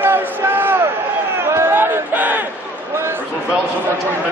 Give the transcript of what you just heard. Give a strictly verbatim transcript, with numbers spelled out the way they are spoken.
Personal foul number twenty.